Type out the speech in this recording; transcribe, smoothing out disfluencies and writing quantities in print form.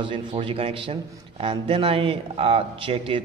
in 4G connection, and then I checked it.